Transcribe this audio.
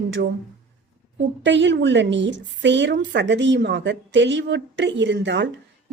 குட்டையில் உள்ள நீர் சேறும் சகதியுமாகத் தெளிவற்று இருந்தால்.